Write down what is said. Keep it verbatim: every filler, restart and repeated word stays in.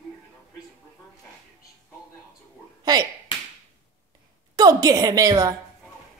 Hey! Go get him, Ayla!